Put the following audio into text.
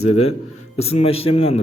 Sizlere ısınma işlemini anlatacağım.